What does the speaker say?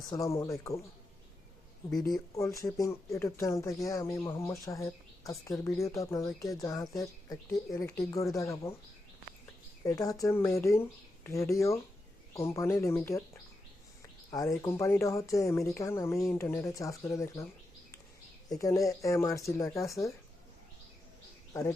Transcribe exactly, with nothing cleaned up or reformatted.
আসসালামু আলাইকুম, BD all shipping YouTube channel থেকে আমি মোহাম্মদ সাহেব। আজকের ভিডিওতে আপনাদেরকে জাহাজের একটি ইলেকট্রিক ঘড়ি দেখাবো। এটা হচ্ছে marine radio company limited, আর এই কোম্পানিটা হচ্ছে আমেরিকান। আমি ইন্টারনেটে সার্চ করে দেখলাম, এখানে এমআরসি লেখা আছে। আর।